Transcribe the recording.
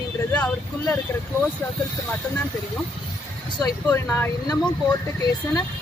அப்படின்றது அவருக்குள்ளே இருக்கிற க்ளோஸ் சர்க்கிள்ஸ்க்கு மட்டும்தான் தெரியும். ஸோ இப்போ நான் இன்னமும் கோர்ட்டு கேஸுன்னு.